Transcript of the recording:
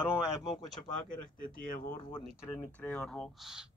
ऐबों को छुपा के रख देती है वो, और वो निखरे निखरे और वो।